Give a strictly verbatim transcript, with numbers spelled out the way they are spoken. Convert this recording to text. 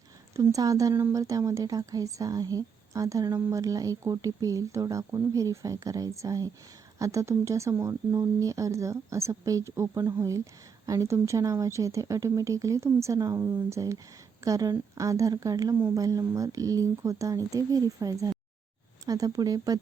तुमचा आधार नंबर त्यामध्ये टाकायचा आहे. आधार नंबरला एक O T P येईल, तो टाकून व्हेरीफाय करायचा आहे. आता तुमच्यासमोर नोंदणी अर्ज असं पेज ओपन होईल आणि तुमच्या नावाच्या इथे ऑटोमॅटिकली तुमचं नाव येऊन जाईल, कारण आधार कार्डला mobile number link होता आणि ते व्हेरीफाय झालं. आता पुढे.